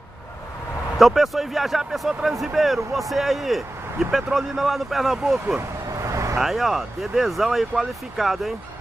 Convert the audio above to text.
Então, pessoa em viajar, pessoa Transribeiro, você aí, de Petrolina lá no Pernambuco. Aí, ó, Dedezão aí qualificado, hein?